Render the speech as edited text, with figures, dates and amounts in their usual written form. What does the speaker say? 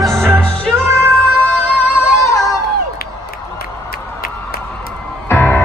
Shut you out.